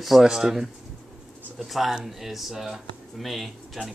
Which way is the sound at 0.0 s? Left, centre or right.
Centre.